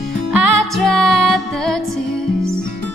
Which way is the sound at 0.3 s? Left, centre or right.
Left.